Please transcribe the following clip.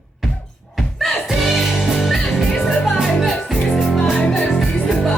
Не стій! Не стій, стрибай, не стій, стрибай, не стій, стрибай.